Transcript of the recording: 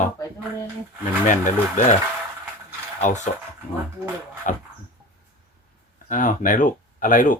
ไปตัวเลย แม่นๆนะลูกเด้อ เอาสด เอา อ้าวไหนลูก อะไรลูก